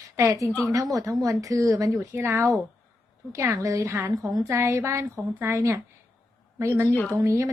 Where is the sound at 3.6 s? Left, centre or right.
Right.